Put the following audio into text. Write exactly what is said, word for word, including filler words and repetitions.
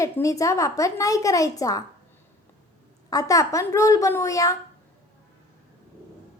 चटणीचा वापर नाही करायचा. आता आपण रोल बनवूया.